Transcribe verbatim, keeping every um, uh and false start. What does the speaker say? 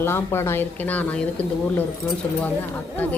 போல நான் இருக்கேனா, நான் எதுக்கு இந்த ஊரில் இருக்கணும்னு சொல்லுவாங்க. அத்தகைய.